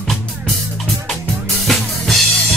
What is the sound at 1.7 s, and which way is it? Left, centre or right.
Drum kit, centre.